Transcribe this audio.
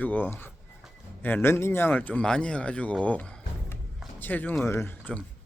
그리고 런닝량을 좀 많이 해가지고 체중을 좀.